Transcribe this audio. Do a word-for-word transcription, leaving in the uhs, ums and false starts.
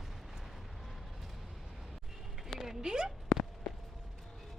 ఇదిగోండి.